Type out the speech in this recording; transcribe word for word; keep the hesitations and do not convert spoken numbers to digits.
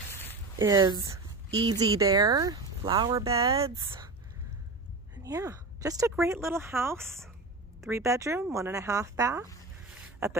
Is easy there, flower beds. And yeah, just a great little house. Three bedroom, one and a half bath. Up